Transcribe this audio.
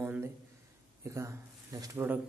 బాగుంది. ఇక next product.